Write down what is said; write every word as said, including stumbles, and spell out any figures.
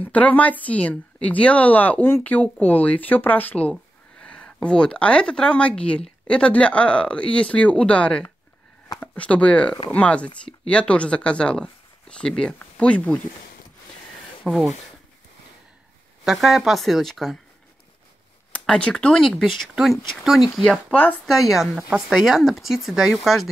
Травматин. И делала умки уколы, и все прошло. Вот. А это травмагель. Это для, если удары, чтобы мазать. Я тоже заказала себе. Пусть будет. Вот. Такая посылочка. А чектоник без чектоник, чектоник я постоянно, постоянно птице даю каждый.